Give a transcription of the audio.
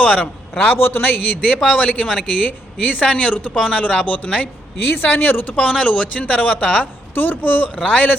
వారం రాబోతున్నాయి. ఈ దీపావళికి మనకి ఈశాన్య ఋతుపవనాలు రాబోతున్నాయి. ఈశాన్య ఋతుపవనాలు వచ్చిన తర్వాత తూర్పు రాయలసీమ.